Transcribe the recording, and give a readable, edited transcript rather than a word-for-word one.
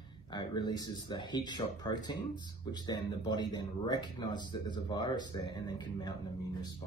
It releases the heat shock proteins, which then the body then recognizes that there's a virus there and then can mount an immune response.